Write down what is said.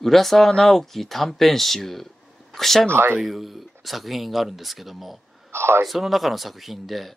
浦沢直樹短編集「くしゃみ」という作品があるんですけども、はい。その中の作品で。